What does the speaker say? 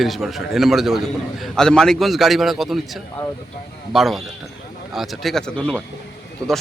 30 12 60, এই নম্বরে যোগাযোগ করুন। আচ্ছা, মানিকগঞ্জ গাড়ি ভাড়া কত নিচ্ছে? 12,000 টাকা। আচ্ছা, ঠিক আছে, ধন্যবাদ। তো দর্শক।